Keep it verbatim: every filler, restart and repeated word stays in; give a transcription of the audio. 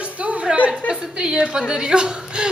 Что врать? Посмотри, я ей подарила.